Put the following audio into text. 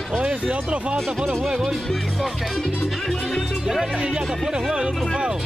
Oye, si otro foul está fuera de juego hoy. ¿Por qué? Ya está fuera de juego, otro foul.